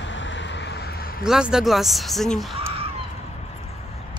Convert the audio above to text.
Глаз да глаз за ним.